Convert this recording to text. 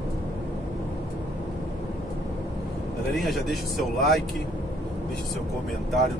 Galerinha, já deixa o seu like, deixa o seu comentário.